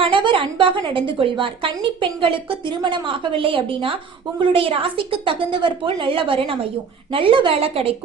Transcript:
கணவர் அன்பாக நடந்து கொள்வார். கன்னி பெண்களுக்கு திருமணம் ஆகவில்லை அப்படின்னா உங்களுடைய ராசிக்கு தகுந்தவர் போல் நல்ல வரன் அமையும். நல்ல வேலை கிடைக்கும்.